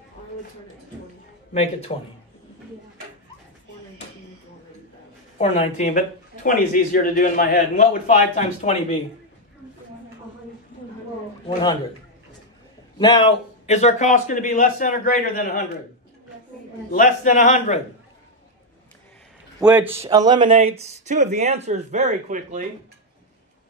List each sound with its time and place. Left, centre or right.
1.5 s a man's voice: left
5.4 s a man's voice: left
11.4 s a man's voice: centre
12.9 s a man's voice: centre; by 15.6 s left
16.9 s a man's voice: left
19.6 s speech: centre; by 22.7 s right